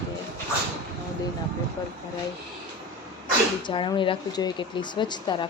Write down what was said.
કે નવોદયના પેપર ભરાય, કેટલી જાળવણી રાખવી જોઈએ, કેટલી સ્વચ્છતા.